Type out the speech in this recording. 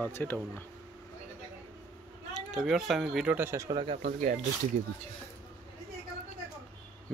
আছে, এটা ওড়না। তো ভিউয়ার্স, আমি ভিডিওটা শেষ করার আগে আপনাদেরকে অ্যাড্রেসটি দিয়ে দিচ্ছি।